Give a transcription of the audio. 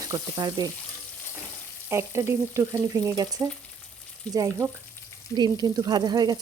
করতে পারবে। একটা ডিম একটুখানি ভেঙে গেছে, যাই হোক ডিম কিন্তু ভাজা হয়ে গেছে।